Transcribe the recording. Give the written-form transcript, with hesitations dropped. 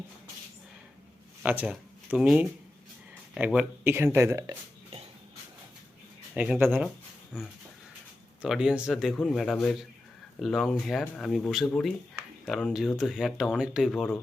আচ্ছা, তুমি একবার এখানটায় দাঁড়াও। হ্যাঁ। তো অডিয়েন্সরা দেখুন ম্যাডামের লং হেয়ার। আমি বসে পড়ি, কারণ যেহেতু হেয়ারটা অনেকটাই বড়।